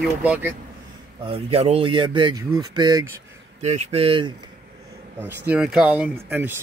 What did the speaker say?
Fuel bucket. You got all the airbags, roof bags, dash bag, steering column, and the